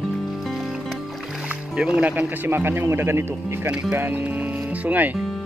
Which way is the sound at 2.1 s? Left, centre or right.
Right.